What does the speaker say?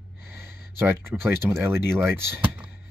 So I replaced them with LED lights.